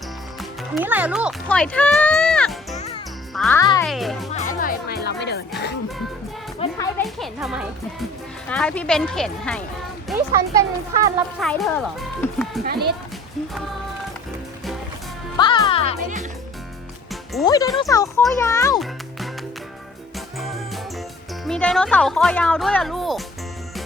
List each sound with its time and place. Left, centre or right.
0.8 s speech: centre
2.7 s music: centre
3.3 s speech: centre
4.3 s music: centre
6.6 s speech: centre
10.1 s a child's voice: centre
15.4 s a child's voice: centre
17.4 s a child's voice: centre
20.1 s music: centre
21.4 s speech: centre